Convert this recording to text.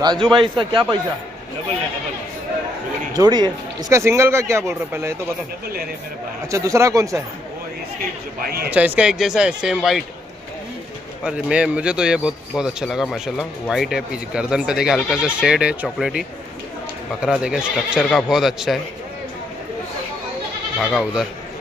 राजू भाई, इसका क्या पैसा? डबल है, डबल। जोड़ी है। इसका सिंगल का क्या बोल रहे हो, पहले ये तो बताओ। डबल ले रहे हैं मेरे भाई। अच्छा, दूसरा कौन सा है? वो इसके जो भाई है। अच्छा, इसका एक जैसा है, सेम वाइट। पर मुझे तो ये बहुत बहुत अच्छा लगा माशाल्लाह। वाइट है, पीछे गर्दन पे देखिए हल्का सा शेड है चॉकलेटी। बकरा देखे स्ट्रक्चर का बहुत अच्छा है। भागा उधर।